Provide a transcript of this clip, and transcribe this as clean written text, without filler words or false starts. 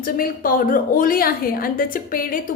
Milk powder ओली आहे आणि त्याचे पेढे.